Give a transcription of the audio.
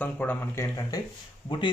కూడా మనకి ఏంటంటే బుటీ.